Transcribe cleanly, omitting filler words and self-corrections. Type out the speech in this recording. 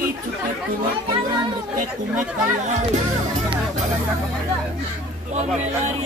Dicho que tu boca el hombre que tú me callado.